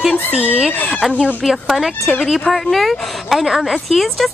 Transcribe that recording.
Can see, he would be a fun activity partner, and as he is just